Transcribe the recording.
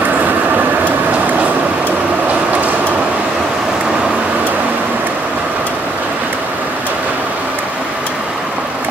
(no speech)